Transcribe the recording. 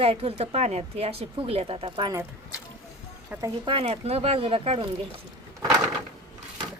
काय ठेवलं तर पाण्यात, ती अशी फुगल्यात आता पाण्यात. आता ही पाण्यातनं बाजूला काढून घ्यायची.